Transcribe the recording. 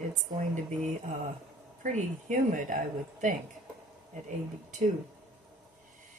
It's going to be pretty humid, I would think, at 82.